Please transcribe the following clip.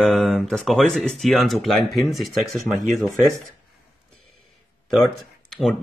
Das Gehäuse ist hier an so kleinen Pins, ich zeige es euch mal hier so fest. Dort. Und